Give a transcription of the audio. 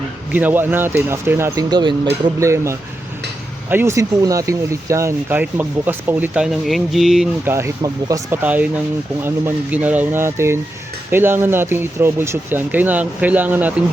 Ginawa natin, after natin gawin, may problema, ayusin po natin ulit yan. Kahit magbukas pa ulit tayo ng engine, kahit magbukas pa tayo ng kung ano man ginalaw natin, kailangan natin i-troubleshoot yan. Kailangan natin.